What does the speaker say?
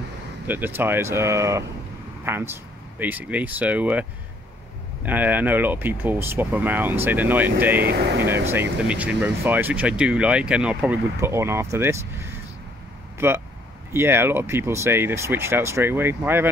That the tyres are pants, basically. So I know a lot of people swap them out and say they're night and day, you know, say the Michelin Road 5s, which I do like and I probably would put on after this. But yeah, a lot of people say they've switched out straight away. I haven't.